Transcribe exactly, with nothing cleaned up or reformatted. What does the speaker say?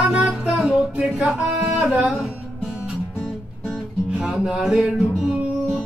あなたの手から離れる。